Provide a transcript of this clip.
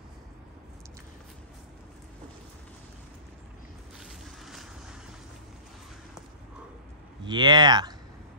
Yeah.